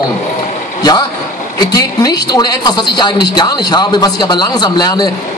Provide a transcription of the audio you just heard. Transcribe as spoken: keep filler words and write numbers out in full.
Ja, geht nicht ohne etwas, was ich eigentlich gar nicht habe, was ich aber langsam lerne.